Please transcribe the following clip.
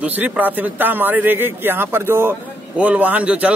दूसरी प्राथमिकता हमारी रहेगी कि यहाँ पर जो कोल वाहन जो चल